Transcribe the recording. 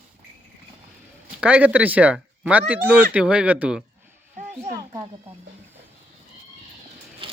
काय ग त्रिशा, मातीत लोळते होय ग तू? ती पण कागद आणलं.